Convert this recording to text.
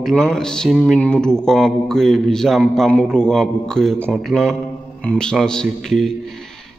Lan, si m vin moutre w kòman pou kreye viza, m pa moutre w kòman pou kreye kont lan, m sanse ke.